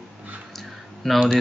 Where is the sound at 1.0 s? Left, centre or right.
Centre.